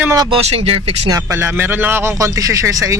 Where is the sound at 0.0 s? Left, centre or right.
Centre.